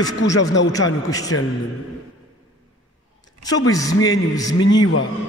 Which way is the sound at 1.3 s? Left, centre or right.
Left.